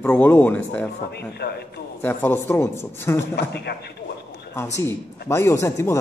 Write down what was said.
Provolone stai a fare. Pizza e tu Stai a fare lo stronzo. Fatti i cazzi tua, scusa. Ah sì, ma io senti, mo.